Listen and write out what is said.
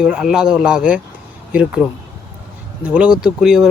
அல்லாதவர்களாக இருக்கிறோம். இந்த உலகத்துக்குரியவர்.